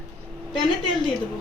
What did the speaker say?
প্যানে তেল দিয়ে দেবো।